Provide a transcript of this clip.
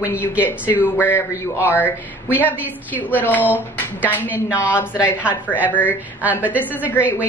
When you get to wherever you are. We have these cute little diamond knobs that I've had forever, but this is a great way.